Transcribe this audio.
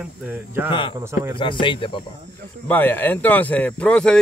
Ya cuando estaban Es aceite, papá. Vaya, entonces, procedimos.